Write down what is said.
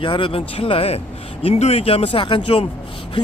하려던 찰나에 인도 얘기하면서 약간 좀.